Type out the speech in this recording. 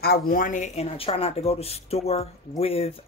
I want it, and I try not to go to the store with